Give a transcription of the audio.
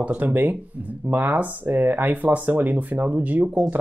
Alta também, mas a inflação ali no final do dia, o contrato.